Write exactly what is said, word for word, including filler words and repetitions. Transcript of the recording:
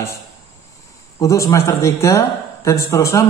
S. Untuk semester tiga dan seterusnya.